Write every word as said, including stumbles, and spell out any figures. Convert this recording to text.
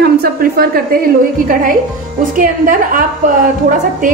हम सब प्रिफर करते हैं लोहे की कढ़ाई, उसके अंदर आप थोड़ा सा तेल।